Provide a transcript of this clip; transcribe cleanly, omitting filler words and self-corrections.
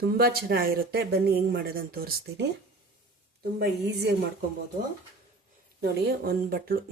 ತುಂಬ ಚೆನ್ನಾಗಿರುತ್ತೆ. ಬನ್ನಿ, ಹೆಂಗೆ ಮಾಡೋದಂತ ತೋರಿಸ್ತೀನಿ. ತುಂಬ ಈಸಿಯಾಗಿ ಮಾಡ್ಕೊಬೋದು. ನೋಡಿ, ಒಂದು ಬಟ್ಲು.